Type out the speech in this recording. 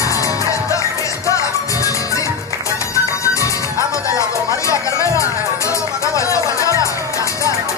Fiesta, fiesta. Sí. Vamos de la María Carmela. ¿Cómo es, señora?